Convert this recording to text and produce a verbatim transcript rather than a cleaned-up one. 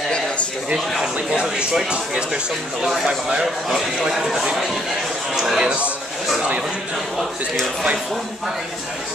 Okay, and Link monster destroyed. You get special summon a level five or higher, not destroyed, I do. So I get this, nine hundred. Puts me on five four.